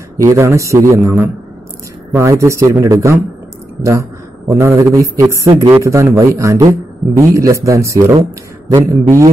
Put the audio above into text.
ഏതാണ് ശരിയെന്നാണ്. അപ്പോൾ ആദ്യത്തെ സ്റ്റേറ്റ്മെന്റ് എടുക്കാം. ഇതാ ഒന്നാമത് എടുക്കുന്നത്, if x greater than y and b less than 0, then b.